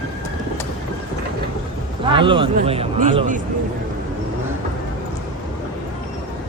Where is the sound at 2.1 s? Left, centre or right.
Centre.